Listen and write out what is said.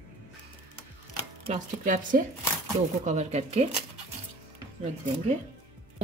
Plastic wrap से dough को cover करके रख देंगे।